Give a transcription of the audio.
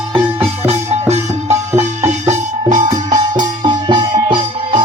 (no speech)